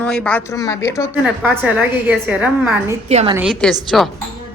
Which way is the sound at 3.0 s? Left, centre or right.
Centre.